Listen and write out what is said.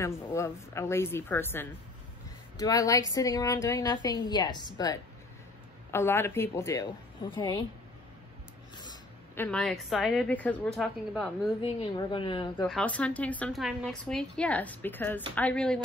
Of a lazy person. Do I like sitting around doing nothing? Yes, but a lot of people do, okay? Am I excited because we're talking about moving and we're going to go house hunting sometime next week? Yes, because I really want